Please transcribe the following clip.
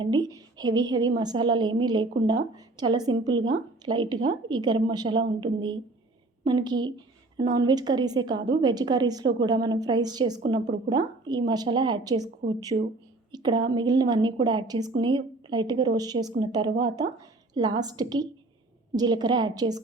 అండి. Heavy heavy మసాలాలు ఏమీ లేకుండా చాలా సింపుల్గా లైట్గా ఈ గరం మసాలా ఉంటుంది. మనకి నాన్ వెజ్ కర్రీసే కాదు, వెజ్ కర్రీస్లో కూడా మనం ఫ్రైస్ చేసుకున్నప్పుడు కూడా ఈ మసాలా యాడ్ చేసుకోవచ్చు. ఇక్కడ మిగిలినవన్నీ కూడా యాడ్ చేసుకుని లైట్గా రోస్ట్ చేసుకున్న తర్వాత లాస్ట్కి జీలకర్ర యాడ్.